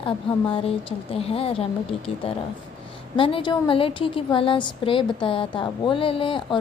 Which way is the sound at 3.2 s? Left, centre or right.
Left.